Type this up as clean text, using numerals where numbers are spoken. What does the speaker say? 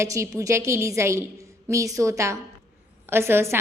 पूजा केली जाईल. मी स्वतः असं.